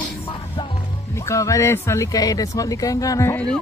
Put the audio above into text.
Liquor over there, so liquor here, there's smoke liquor in Ghana already.